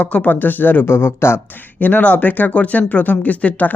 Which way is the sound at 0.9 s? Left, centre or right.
Left.